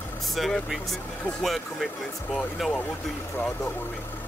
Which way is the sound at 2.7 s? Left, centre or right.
Left.